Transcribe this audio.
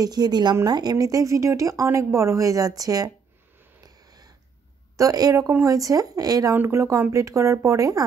দেখিয়ে দিলাম না, এমনিতেই ভিডিওটি অনেক বড় হয়ে যাচ্ছে। তো এরকম হয়েছে। এই রাউন্ডগুলো কমপ্লিট করার পরে।